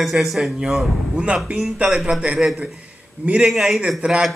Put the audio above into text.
Ese señor, una pinta de extraterrestre. Miren ahí detrás.